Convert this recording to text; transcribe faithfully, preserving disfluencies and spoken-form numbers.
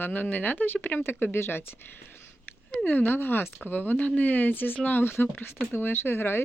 Ну не треба вже прям так обіжати. Вона ласкова, вона не зі зла, вона просто думає, що грає.